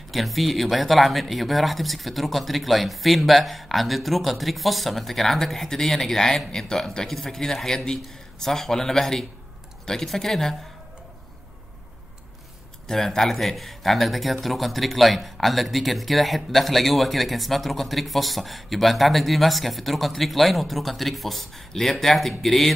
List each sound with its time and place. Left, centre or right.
0.1 s speech: centre
12.8 s speech: centre